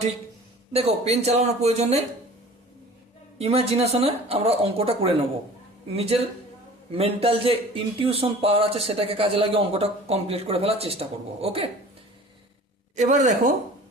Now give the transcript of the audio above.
ঠিক। দেখো, পেন চালানোর প্রয়োজন নেই, ইমাজিনেশনে আমরা অঙ্কটা করে নেব। নিজের মেন্টাল যে ইনটিউশন পাওয়ার আছে সেটাকে কাজে লাগিয়ে অঙ্কটা কমপ্লিট করে ফেলার চেষ্টা করব। ওকে, এবার দেখো।